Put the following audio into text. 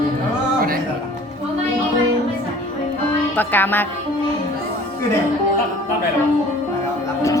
ปากกามัก รับได้หรอ รับ